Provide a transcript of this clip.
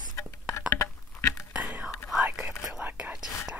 Harika yapıyorlar gerçekten.